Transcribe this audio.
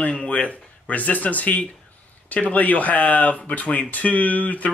With resistance heat, typically you'll have between 2,